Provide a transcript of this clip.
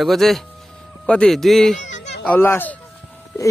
चाहिँ कति दुई अब लास्ट।